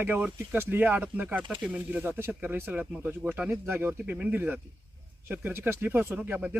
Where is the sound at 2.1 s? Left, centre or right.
Right.